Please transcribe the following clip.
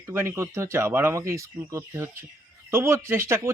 একটুখানি করতে হচ্ছে, আবার আমাকে স্কুল করতে হচ্ছে। তবুও চেষ্টা।